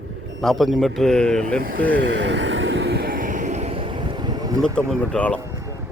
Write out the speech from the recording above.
45 metre length, 350 metre ஆழம்.